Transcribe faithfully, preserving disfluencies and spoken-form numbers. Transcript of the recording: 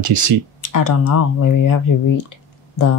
G C? I don't know. Maybe you have to read the